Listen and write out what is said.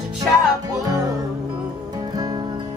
To chop wood.